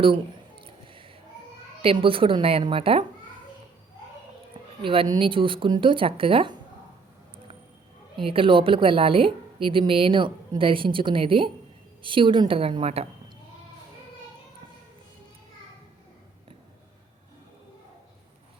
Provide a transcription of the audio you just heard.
Temples కూడా ఉన్నాయన్నమాట. ఇవన్నీ చూసుకుంటూ చక్కగా ఇక్కడ లోపలికి వెళ్ళాలి. ఇది మెయిన్ దర్శించుకునేది శివుడు ఉంటారు అనమాట.